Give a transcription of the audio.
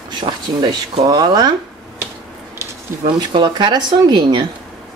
Shortinho da escola. E vamos colocar a sunguinha.